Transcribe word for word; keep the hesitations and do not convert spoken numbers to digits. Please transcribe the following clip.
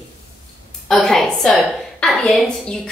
Okay, so at the end you